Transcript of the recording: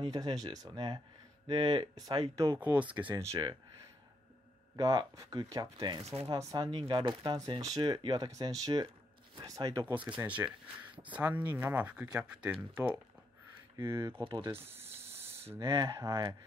新田選手ですよね。で、斉藤康介選手が副キャプテン。その3人が六反選手、岩武選手、斉藤康介選手。3人がまあ副キャプテンということですね。はい。